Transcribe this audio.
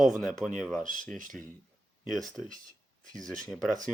Ponieważ jeśli jesteś fizycznie pracujący,